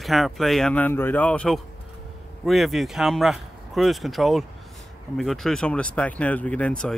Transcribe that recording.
CarPlay and Android Auto, rear view camera, cruise control, and we go through some of the spec now as we get inside.